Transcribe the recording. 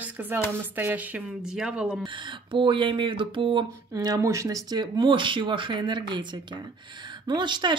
Сказала, настоящим дьяволом, я имею в виду по мощности, мощи вашей энергетики. Но он считает,